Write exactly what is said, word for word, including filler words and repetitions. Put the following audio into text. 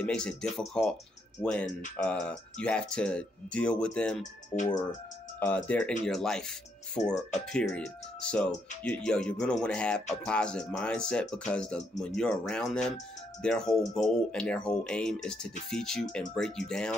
It makes it difficult when uh, you have to deal with them or uh, they're in your life for a period. So, you, yo, you're gonna wanna have a positive mindset because the, when you're around them, their whole goal and their whole aim is to defeat you and break you down.